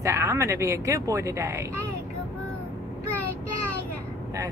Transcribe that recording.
So I'm going to be a good boy today.